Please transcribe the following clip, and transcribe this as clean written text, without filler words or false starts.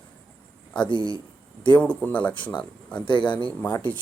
అది దేవుడికున్న లక్షణాలు. అంతేగాని మాట.